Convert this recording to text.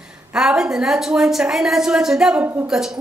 Abin da na ci wancan, ai na ci wancan da ba kuka.